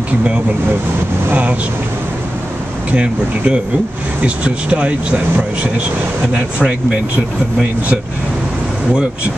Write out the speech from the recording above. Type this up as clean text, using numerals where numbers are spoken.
Melbourne have asked Canberra to do is to stage that process, and that fragments it and means that works.